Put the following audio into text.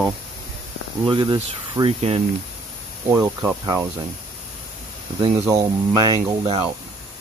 Look at this freaking oil cup housing. The thing is all mangled out.